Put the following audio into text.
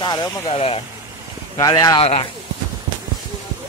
Caramba, galera. Galera.